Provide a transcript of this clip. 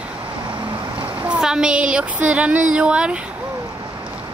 Familj och fira nyår.